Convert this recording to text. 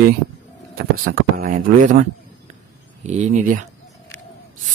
Kita pasang kepalanya dulu ya teman. Ini dia.